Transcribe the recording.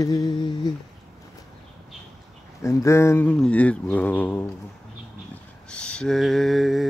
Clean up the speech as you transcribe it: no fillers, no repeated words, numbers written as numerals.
And then it will say.